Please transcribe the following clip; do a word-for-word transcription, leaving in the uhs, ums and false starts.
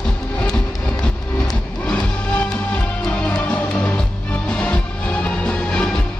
(no speech)